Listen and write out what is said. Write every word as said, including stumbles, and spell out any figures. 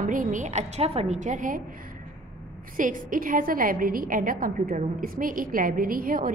कमरे में अच्छा फर्नीचर है। Six, it has a library and a computer room. इसमें एक लाइब्रेरी है और।